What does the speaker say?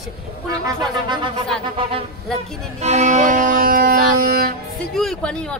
Kuna mtu azungumzi sana, lakini ni miongoni mwa mchezaji, sijui kwa nini.